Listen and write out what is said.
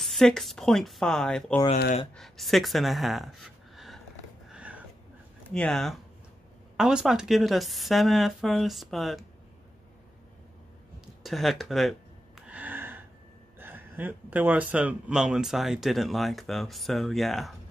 6.5 or a 6.5. Yeah. I was about to give it a 7 at first, but to heck with it. There were some moments I didn't like though, so yeah.